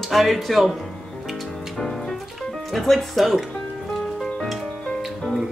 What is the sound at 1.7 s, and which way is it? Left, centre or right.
Music, centre.